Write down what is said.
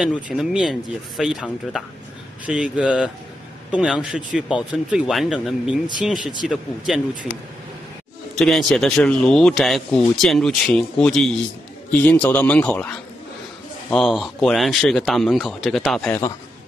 建筑群的面积非常之大，是一个东阳市区保存最完整的明清时期的古建筑群。这边写的是卢宅古建筑群，估计已经走到门口了。哦，果然是一个大门口，这个大牌坊。